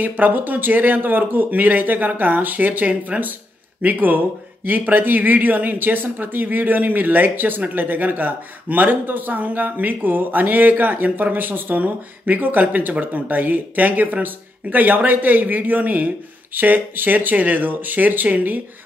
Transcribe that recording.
ప్రభుత్వం చేరేంత వరకు మీరైతే కనుక షేర్ చేయండి ఫ్రెండ్స్. మీకు ఈ ప్రతి వీడియోని, చేసిన ప్రతి వీడియోని మీరు లైక్ చేసినట్లయితే కనుక మరింత ఉత్సాహంగా మీకు అనేక ఇన్ఫర్మేషన్స్తోనూ మీకు కల్పించబడుతుంటాయి. Thank you friends. ఇంకా ఎవరైతే ఈ వీడియోని షేర్ చేయలేదో షేర్ చేయండి.